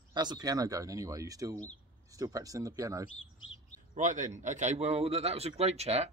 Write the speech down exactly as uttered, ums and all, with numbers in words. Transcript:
How's the piano going anyway? You still still practicing the piano? Right then. Okay, well, that, that was a great chat.